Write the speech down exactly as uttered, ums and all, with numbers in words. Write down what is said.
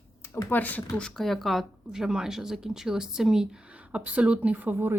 Перша тушка, яка вже майже закінчилась, це мій абсолютний фаворит.